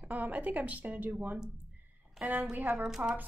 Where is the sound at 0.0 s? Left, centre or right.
Right.